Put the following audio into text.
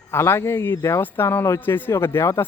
అలాగే ఈ దేవస్థానంలో వచ్చేసి ఒక దేవతా